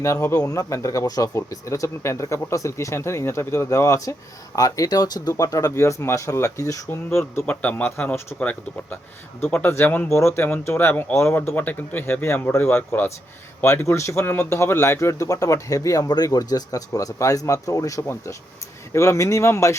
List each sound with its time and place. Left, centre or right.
0.0 s speech: left
5.4 s speech: left
7.4 s speech: centre
8.4 s speech: centre
10.1 s speech: left